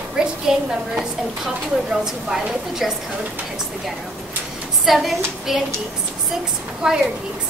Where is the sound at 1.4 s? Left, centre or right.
Centre.